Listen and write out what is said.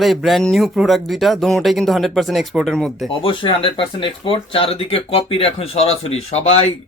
এই brand new product দুইটা, দোনোটাই কিন্তু 100% এক্সপোর্টের মধ্যে। অবশ্যই 100% এক্সপোর্ট। চারিদিকে কপির এখন সরাসরি সবাই।